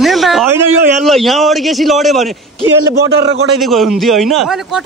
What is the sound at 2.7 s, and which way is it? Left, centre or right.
Speech, right.